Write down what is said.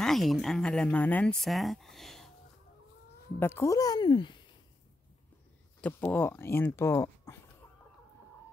Ahin ang halamanan sa bakuran. Ito po, yan po.